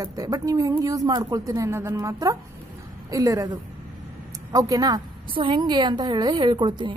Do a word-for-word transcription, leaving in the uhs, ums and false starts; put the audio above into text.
But ನೀವು ಹೆಂಗೆ use ಮಾಡ್ಕೊಳ್ತೀನಿ ಅನ್ನೋದನ್ನು ಮಾತ್ರ ಇಲ್ಲಿರೋದು, ಓಕೆನಾ? ಸೊ ಹೆಂಗೆ ಅಂತ ಹೇಳಿ ಹೇಳ್ಕೊಡ್ತೀನಿ.